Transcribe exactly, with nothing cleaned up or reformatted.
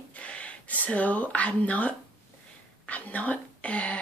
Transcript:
So I'm not, I'm not uh,